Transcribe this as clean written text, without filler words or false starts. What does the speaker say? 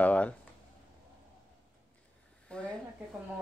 Cabal. Por eso es que como.